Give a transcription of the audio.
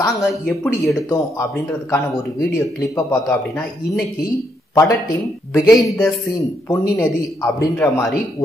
சாங்கை எப்படி எடுத்தோம் அப்படின்றதுக்கான ஒரு வீடியோ கிளிப்பை பார்த்தோம் அப்படின்னா, இன்னைக்கு பட team behind the scene Ponni Nadhi அப்படின்ற மாதிரி.